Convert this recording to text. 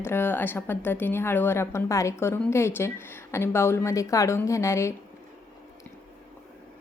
तर अशा पद्धतीने हळूवार आपण बारीक करून घ्यायचे आणि बाऊलमध्ये काढून घेणारे.